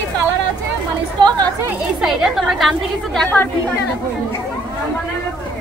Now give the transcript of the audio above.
Colour আছে, মানে stock আছে এই সাইডে, তোমরা ডান দিকে একটু দেখো। আর ভিড়টা দেখো।